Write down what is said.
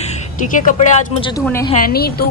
ठीक है, कपड़े आज मुझे धोने हैं नहीं, तो।